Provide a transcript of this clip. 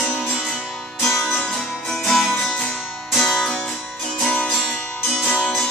(no speech)